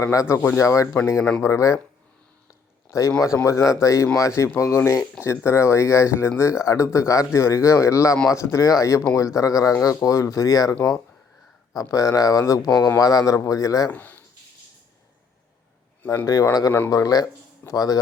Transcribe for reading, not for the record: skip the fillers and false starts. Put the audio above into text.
நேரத்தில் கொஞ்சம் அவாய்ட் பண்ணிங்க நண்பர்களே. தை மாதம் பார்த்தீங்கன்னா தை, மாசி, பங்குனி, சித்திரை, வைகாசிலேருந்து அடுத்து கார்த்திகை வரைக்கும் எல்லா மாதத்துலேயும் ஐயப்பன் கோயில் திறக்கிறாங்க. கோவில் ஃப்ரீயாக இருக்கும். அப்போ நான் வந்து போங்க மாதாந்திர பூஜையில். நன்றி, வணக்கம் நண்பர்களே. பாதுகாப்பு.